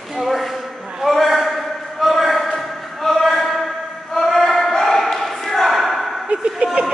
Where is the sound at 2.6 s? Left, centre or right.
Centre.